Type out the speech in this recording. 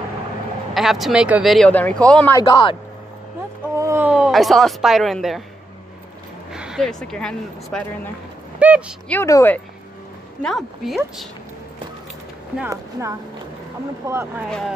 I have to make a video then record. Oh my god! Oh. I saw a spider in there. There, stick your hand in the spider in there. Bitch, you do it. Nah, bitch. Nah. I'm gonna pull out my.